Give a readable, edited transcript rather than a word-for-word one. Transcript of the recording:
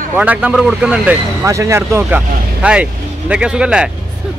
Contact number കൊടുക്കുന്നുണ്ട്. മാഷ ഞാൻ അടുത്ത് നോക്കാം. ഹായ്, എന്തൊക്കെയാ, സുഖല്ലേ?